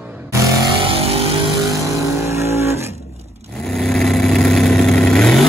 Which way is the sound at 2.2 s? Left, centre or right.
Right.